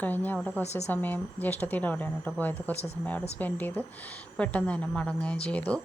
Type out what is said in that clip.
കഴിഞ്ഞ് അവിടെ കുറച്ച് സമയം ജ്യേഷ്ഠത്തിയുടെ അവിടെയാണ് കേട്ടോ പോയത്. കുറച്ച് സമയം അവിടെ സ്പെൻഡ് ചെയ്ത് പെട്ടെന്ന് തന്നെ മടങ്ങുകയും ചെയ്തു.